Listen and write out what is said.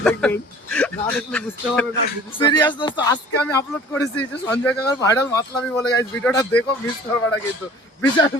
দেখবেন, না দেখলে বুঝতে পারবে না। সিরিয়াস দোস্ত, আজকে আমি আপলোড করেছি যে সঞ্জয় কাকার ভাইরাল মাতলামি বলে। গাইস, ভিডিওটা দেখো, মিস করবে না কিন্তু, বিশাল।